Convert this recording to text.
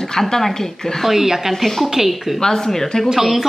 간단한 케이크. 거의 약간 데코 케이크. 맞습니다. 데코 케이크.